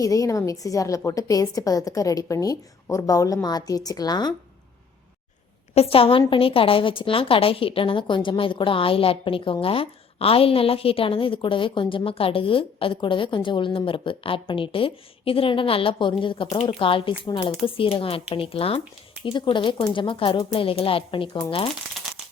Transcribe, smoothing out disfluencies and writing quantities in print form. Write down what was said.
இதையும் நம்ம மிக்ஸி ஜாரில் போட்டு பேஸ்ட்டு பதத்துக்கு ரெடி பண்ணி ஒரு பவுலில் மாற்றி வச்சுக்கலாம். இப்போ ஸ்டவ் ஆன் பண்ணி கடாய் வச்சுக்கலாம். கடாய் ஹீட் ஆனதும் கொஞ்சமாக இது கூட ஆயில் ஆட் பண்ணிக்கோங்க. ஆயில் நல்லா ஹீட் ஆனதும் இது கூடவே கொஞ்சமாக கடுகு, அது கூடவே கொஞ்சம் உளுந்தம்பருப்பு ஆட் பண்ணிவிட்டு இது ரெண்டும் நல்லா பொரிஞ்சதுக்கப்புறம் ஒரு 1/4 டீஸ்பூன் அளவுக்கு சீரகம் ஆட் பண்ணிக்கலாம். இது கூடவே கொஞ்சமாக கருவேப்பிலை இலைகளை ஆட் பண்ணிக்கோங்க.